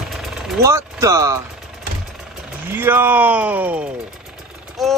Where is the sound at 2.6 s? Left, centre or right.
Centre.